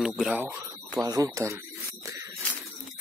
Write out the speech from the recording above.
No grau, tô ajuntando.